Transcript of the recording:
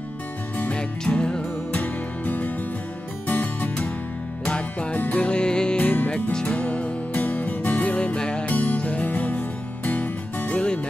McTell. Like Blind Willie McTell, Willie McTell, Willie.